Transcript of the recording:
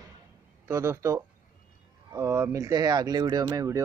तो दोस्तों मिलते हैं अगले वीडियो में। वीडियो।